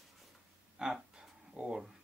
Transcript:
App or.